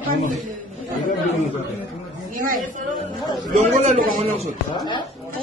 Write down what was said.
Longola eloko yango nyonso.